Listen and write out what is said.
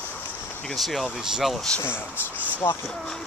You can see all these zealous fans flocking.